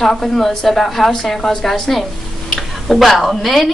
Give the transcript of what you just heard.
Talk with Melissa about how Santa Claus got his name. Well, many